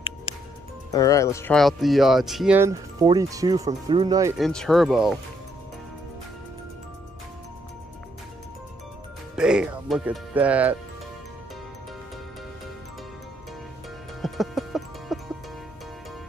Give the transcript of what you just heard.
All right, let's try out the TN42 from ThruNite in Turbo. Bam, look at that.